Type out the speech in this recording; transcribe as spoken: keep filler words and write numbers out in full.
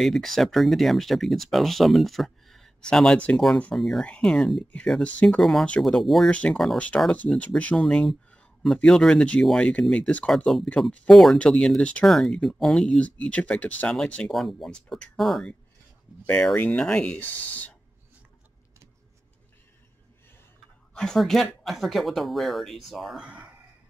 Except during the damage step, you can special summon for Sandlight Synchron from your hand. If you have a Synchro monster with a Warrior Synchron or Stardust in its original name on the field or in the G Y, you can make this card's level become four until the end of this turn. You can only use each effect of Sandlight Synchron once per turn. Very nice. I forget I forget what the rarities are.